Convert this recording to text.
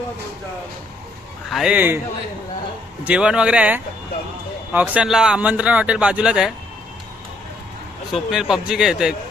आहे जेवण वगैरे आहे. ऑप्शनला आमंत्रण हॉटेल बाजूलाच आहे. स्वप्नील पबजी खेळतोय.